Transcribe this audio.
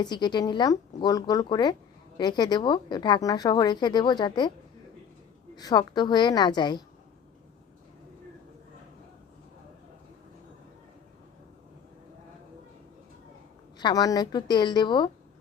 লেচি কেটে নিলাম, গোল গোল করে রেখে দেব, ঢাকনা সহ রেখে দেব যাতে শক্ত হয়ে না যায়। সামান্য একটু তেল দেব।